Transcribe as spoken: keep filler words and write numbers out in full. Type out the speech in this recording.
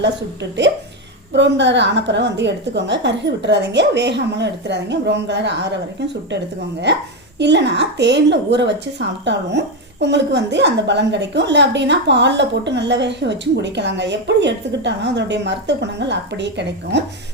சுட்டுட்டு brown colour ஆன பிறகு வந்து எடுத்துக்கோங்க. கருகு விட்டுறாதீங்க, வேகாமலும் எடுத்துடாதீங்க. ப்ரௌன் கலர் ஆற வரைக்கும் சுட்டு எடுத்துக்கோங்க. இல்லைனா தேனில் ஊற வச்சு சாப்பிட்டாலும் உங்களுக்கு வந்து அந்த பலன் கிடைக்கும். இல்லை அப்படின்னா பாலில் போட்டு நல்லா வேக வச்சும் குடிக்கலாங்க. எப்படி எடுத்துக்கிட்டாலும் அதனுடைய மருத்துவ குணங்கள் அப்படியே கிடைக்கும்.